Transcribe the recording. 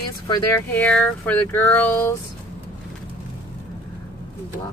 For their hair, for the girls.